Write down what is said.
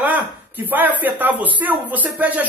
Lá que vai afetar você, você pede